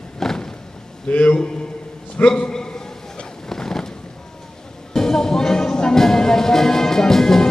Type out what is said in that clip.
Tył. Zwrot. Pocztu Sztandarowego.